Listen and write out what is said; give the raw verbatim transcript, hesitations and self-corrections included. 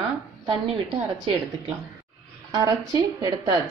தண்ணி விட்டு அரைச்சி எடுத்துக்கலாம். அரைச்சி எடுத்தாச்சு.